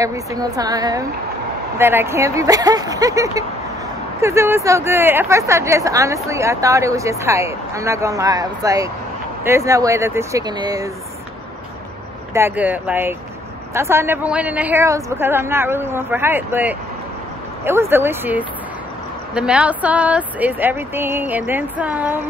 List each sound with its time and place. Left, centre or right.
0.0 s speech: centre
12.4 s speech: centre